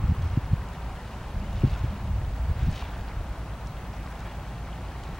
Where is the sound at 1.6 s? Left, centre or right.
Centre.